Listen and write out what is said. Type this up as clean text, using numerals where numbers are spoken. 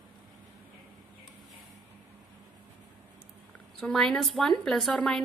So minus 1 plus or minus.